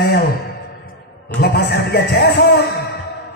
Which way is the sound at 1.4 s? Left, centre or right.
Left.